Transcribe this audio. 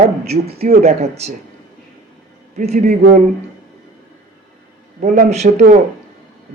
যুক্তিও দেখাচ্ছে, পৃথিবী গোল। বললাম, সে তো।